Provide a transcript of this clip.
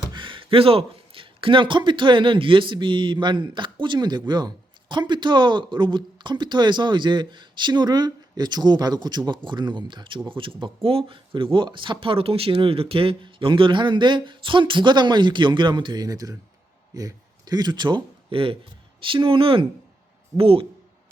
그래서 그냥 컴퓨터에는 USB만 딱 꽂으면 되고요. 컴퓨터에서 이제 신호를 주고받고 주고받고 그러는 겁니다. 주고받고 주고받고 그리고 485 통신을 이렇게 연결을 하는데 선 두 가닥만 이렇게 연결하면 돼요. 얘네들은. 예, 되게 좋죠. 예, 신호는 뭐.